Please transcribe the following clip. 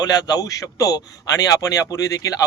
जाऊ शकतो. आणि आपण यापूर्वी देखील.